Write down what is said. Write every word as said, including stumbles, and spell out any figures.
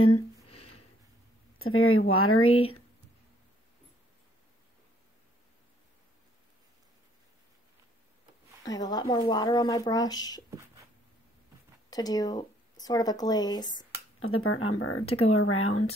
It's a very watery. I have a lot more water on my brush to do sort of a glaze of the burnt umber to go around.